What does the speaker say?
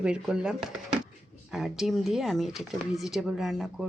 বের করলাম। আর ডিম দিয়ে আমি এটা একটা ভেজিটেবল রান্না করব।